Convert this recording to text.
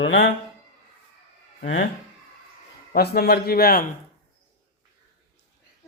না? হ্যাঁ, 5 নম্বর কি ব্যায়াম?